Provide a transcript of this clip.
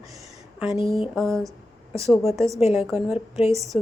आणि सोबतच बेल आयकॉनवर प्रेस.